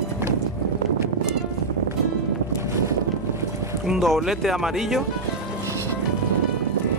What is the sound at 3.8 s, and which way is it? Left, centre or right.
Speech, centre.